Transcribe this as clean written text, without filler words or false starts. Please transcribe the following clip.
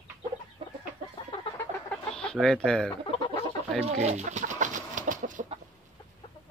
Sweater, 5K.